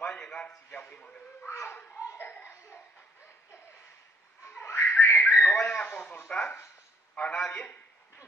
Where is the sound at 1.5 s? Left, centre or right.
Left.